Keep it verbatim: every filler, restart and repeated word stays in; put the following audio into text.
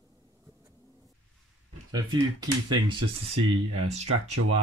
So a few key things just to see uh, structure-wise.